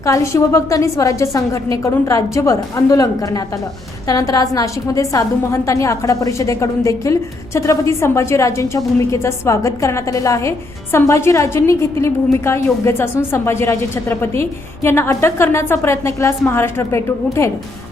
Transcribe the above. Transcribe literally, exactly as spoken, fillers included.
काल शिवभक्तांनी स्वराज्य संघटनेकडून राज्यभर आंदोलन करण्यात आलं. त्यानंतर आज नाशिकमध्ये साधू महंतांनी आखाडा परिषदेकडून देखील छत्रपती संभाजीराजेंच्या भूमिकेचं स्वागत करण्यात आलेलं आहे. संभाजीराजेंनी घेतलेली भूमिका योग्यच असून संभाजीराजे छत्रपती यांना अटक करण्याचा प्रयत्न केल्यास महाराष्ट्र पेटून उठेल.